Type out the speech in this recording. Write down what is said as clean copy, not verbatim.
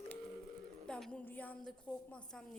Ben bu rüyamda korkmazsam ne?